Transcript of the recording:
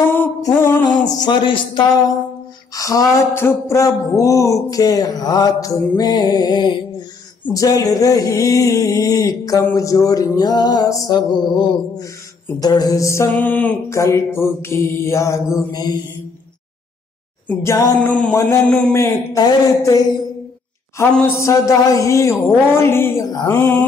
संपूर्ण फरिश्ता हाथ प्रभु के हाथ में, जल रही कमजोरियां सब दृढ़ संकल्प की आग में। ज्ञान मनन में तैरते हम सदा ही होली।